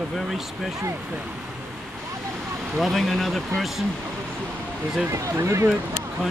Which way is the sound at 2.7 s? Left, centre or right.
Centre.